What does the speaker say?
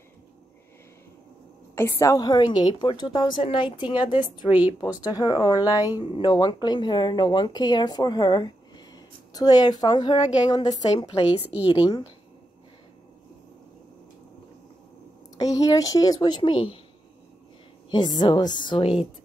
I saw her in April 2019 at the street, posted her online. No one claimed her, no one cared for her. Today I found her again on the same place eating. And here she is with me. It's so sweet.